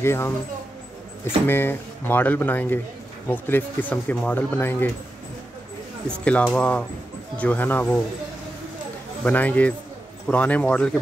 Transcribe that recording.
हम इसमें मॉडल बनाएंगे, मुख्तलिफ़ किस्म के मॉडल बनाएंगे। इसके अलावा जो है ना वो बनाएंगे पुराने मॉडल के।